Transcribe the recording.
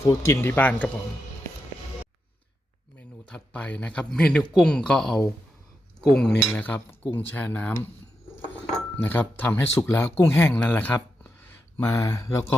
ฟู้ดกินที่บ้านครับผม เมนูถัดไปนะครับ เมนูกุ้งก็เอา กุ้งเนี่ยนะครับ กุ้งแช่น้ำ นะครับทำให้สุกแล้วกุ้งแห้งนั่นแหละครับ มาแล้วก็